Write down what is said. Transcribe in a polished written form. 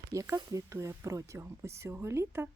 яка квітує протягом усього літа.